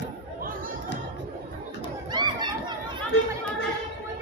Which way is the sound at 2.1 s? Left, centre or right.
Centre.